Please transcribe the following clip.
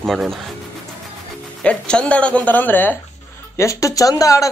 ಮಾಡೋಣ. ಎಷ್ಟು ಚಂದ ಆಡಕುಂತಾರಂದ್ರೆ, ಎಷ್ಟು ಚಂದ ಆಡಕ್.